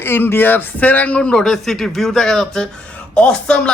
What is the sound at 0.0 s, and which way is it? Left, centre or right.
A man's voice, centre.